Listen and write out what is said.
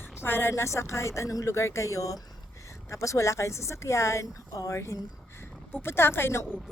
Para nasa kahit anong lugar kayo, tapos wala kayong sasakyan or pupuntahan kayo ng Uber.